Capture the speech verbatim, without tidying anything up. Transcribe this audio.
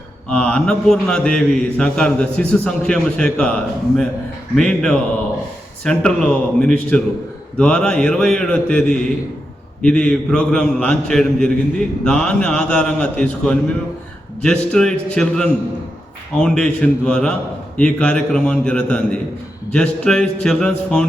ఆ, అన్నపూర్ణాదేవి సహకారంతో శిశు సంక్షేమ శాఖ మే- main central minister ద్వారా ఇరవై ఏడవ తేదీ ఇది ప్రోగ్రాం లాంచ్ చేయడం జరిగింది. దాన్ని ఆధారంగా తీసుకొని మేము just right children foundation ద్వారా ఈ కార్యక్రమం జరుగుతుంది. Just right children's foundation.